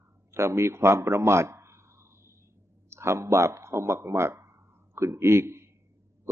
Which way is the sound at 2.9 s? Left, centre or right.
Right.